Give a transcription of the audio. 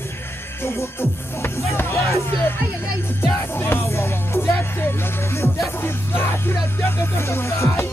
That's it. That's it. That's it. That's it. Slide through that.